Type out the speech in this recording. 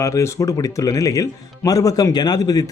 சூடுபிடித்துள்ள நிலையில் மறுபக்கம் ஜனாதிபதி